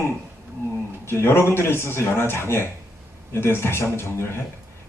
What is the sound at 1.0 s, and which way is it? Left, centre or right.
Speech, left.